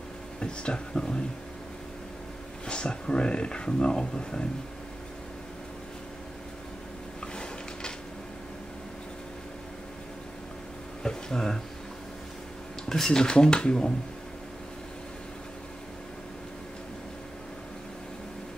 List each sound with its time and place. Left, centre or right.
0.4 s speech: left
2.6 s speech: left
11.0 s a sound: centre
12.8 s speech: centre